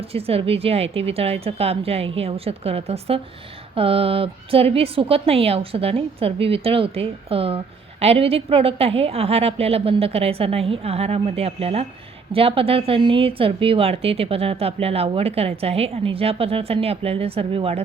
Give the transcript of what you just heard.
चरबी जी आहे ते वितळायचं काम जे आहे हे औषध करत असतं. चरबी सुकत नाही या औषधाने, चरबी वितळवते. आयुर्वेदिक प्रोडक्ट आहे. आहार आपल्याला बंद करायचा नाही. आहारामध्ये आपल्याला ज्या पदार्थांनी चरबी वाढते ते पदार्थ आपल्याला अवॉइड करायचा आहे आणि ज्या पदार्थांनी आपल्याला चरबी वाढत